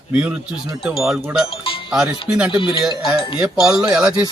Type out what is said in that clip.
మీరు చూసినట్టే వాళ్ళు కూడా ఆ రెసిపీని అంటే మీరు ఏ పాలలో ఎలా చేసి.